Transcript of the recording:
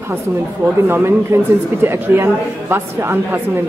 Anpassungen vorgenommen. Können Sie uns bitte erklären, was für Anpassungen